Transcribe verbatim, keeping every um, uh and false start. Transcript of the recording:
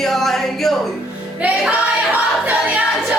Ahengi oy. Bekayı hak tanıyan.